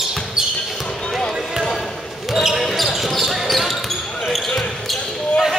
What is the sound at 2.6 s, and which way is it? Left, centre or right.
Basketball bounce, centre.